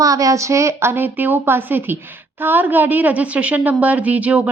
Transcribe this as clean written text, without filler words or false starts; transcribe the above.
આવ્યા છે અને તેઓ પાસેથી થાર ગાડી registration number GJ.